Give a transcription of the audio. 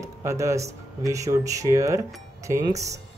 Others. We should share things.